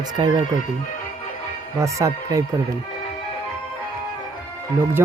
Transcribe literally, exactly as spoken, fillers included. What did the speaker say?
Subscriber করবেন বা subscribe করবেন। লোকজন।